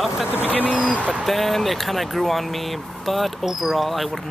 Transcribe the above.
At the beginning, but then it kind of grew on me. But overall, I would